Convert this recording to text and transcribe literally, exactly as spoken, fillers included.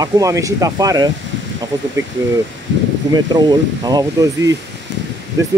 Acum am ieșit afară, am fost un pic uh, cu metroul, am avut o zi destul.